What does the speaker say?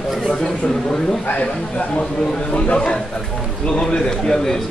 Hacemos el recorrido. Lo doble de aquí al.